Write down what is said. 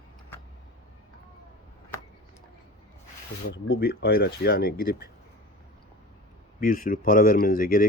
Arkadaşlar, bu bir ayraç. Yani gidip bir sürü para vermenize gerek